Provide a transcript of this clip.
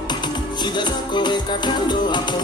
Shida zako weka kando hapo.